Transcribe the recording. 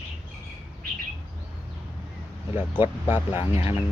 แล้วกดปากหลังเนี่ยให้มัน